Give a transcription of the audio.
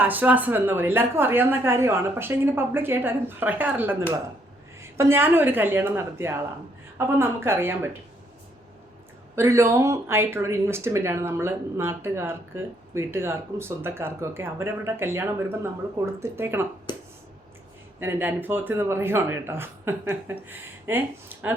ആശ്വാസം എന്ന പോലെ എല്ലാവർക്കും അറിയാവുന്ന കാര്യമാണ്. പക്ഷേ ഇങ്ങനെ പബ്ലിക്കായിട്ട് ആരും പറയാറില്ലെന്നുള്ളതാണ്. ഇപ്പം ഞാനും ഒരു കല്യാണം നടത്തിയ ആളാണ്. അപ്പം നമുക്കറിയാൻ പറ്റും, ഒരു ലോങ് ആയിട്ടുള്ളൊരു ഇൻവെസ്റ്റ്മെൻറ്റാണ് നമ്മൾ നാട്ടുകാർക്ക്, വീട്ടുകാർക്കും സ്വന്തക്കാർക്കും ഒക്കെ അവരവരുടെ കല്യാണം വരുമ്പം നമ്മൾ കൊടുത്തിട്ടേക്കണം. ഞാൻ എന്റെ അനുഭവത്തിൽ നിന്ന് പറയുവാണ് കേട്ടോ.